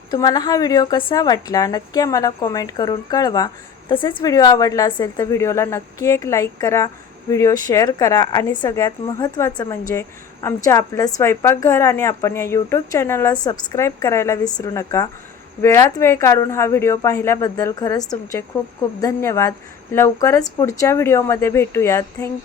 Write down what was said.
तुम्हाला हा व्हिडिओ कसा वाटला नक्की आम्हाला कॉमेंट करून कळवा. तसेच व्हिडिओ आवडला असेल तर व्हिडिओला नक्की एक लाईक करा, व्हिडिओ शेअर करा आणि सगळ्यात महत्त्वाचं म्हणजे आमच्या आपलं स्वयंपाकघर आणि आपण या यूट्यूब चॅनलला सबस्क्राईब करायला विसरू नका. वेळात वेळ काढून हा व्हिडिओ पाहिल्याबद्दल खरंच तुमचे खूप खूप धन्यवाद. लवकरच पुढच्या व्हिडिओमध्ये भेटूयात. Thank.